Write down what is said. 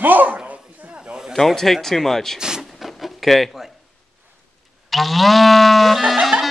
More! Don't take too much. Okay. Play.